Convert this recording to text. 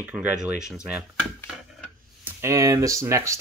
Congratulations, man. And this next